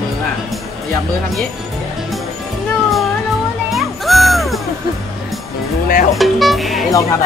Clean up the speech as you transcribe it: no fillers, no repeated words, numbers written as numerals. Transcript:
มืออ่ะขยับมือทำงี้ หนูรู้แล้ว หนูรู้แล้ว นี่ลองทำ